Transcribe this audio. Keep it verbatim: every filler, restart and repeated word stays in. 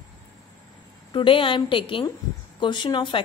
Today I am taking question of